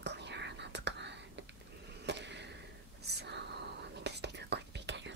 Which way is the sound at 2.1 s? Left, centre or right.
Right.